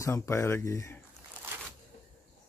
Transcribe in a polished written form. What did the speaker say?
Sampai lagi.